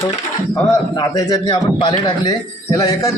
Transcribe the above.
हो, आता याच्यातनी आपण पाले टाकले, याला एकाच.